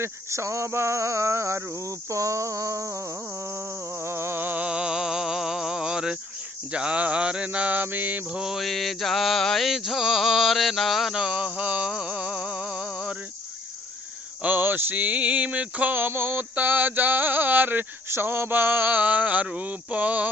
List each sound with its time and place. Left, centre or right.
0.0 s cricket: right
3.9 s male singing: right
4.6 s a sound: centre
6.7 s mantra: centre
8.4 s mantra: centre
8.6 s music: centre
11.3 s mantra: right
11.9 s a sound: centre
14.4 s male singing: right
19.5 s mantra: right